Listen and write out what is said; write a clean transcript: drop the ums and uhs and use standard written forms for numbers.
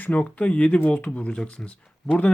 3.7 voltu bulacaksınız. Burada.